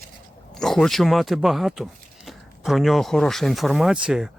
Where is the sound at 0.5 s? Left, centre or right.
Centre.